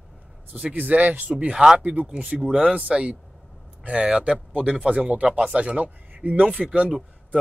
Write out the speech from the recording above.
Se você quiser subir rápido, com segurança e até podendo fazer uma ultrapassagem ou não, e não ficando